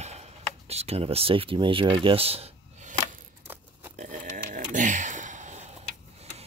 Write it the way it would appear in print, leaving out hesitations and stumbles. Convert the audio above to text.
Just kind of a safety measure, I guess. And